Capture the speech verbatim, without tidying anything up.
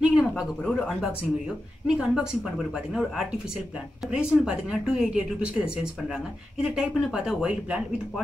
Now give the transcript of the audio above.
இன்றைக்கி நம்ம பார்க்க போகிற ஒரு அன்பாக்சிங் வீடியோ. இன்றைக்கி அன்பாக்சிங் பண்ண போகிறது பார்த்தீங்கன்னா ஒரு ஆர்டிஃபிஷியல் பிளான்ட். ப்ரைஸ்னு பார்த்தீங்கன்னா two eighty eight ருபீஸ்க்கு இதை சேல்ஸ் பண்ணுறாங்க. இதை டைப்னு பார்த்தா wild plant with.